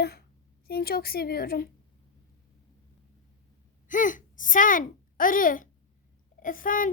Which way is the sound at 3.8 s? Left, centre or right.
Left.